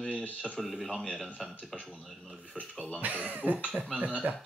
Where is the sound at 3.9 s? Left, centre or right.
Right.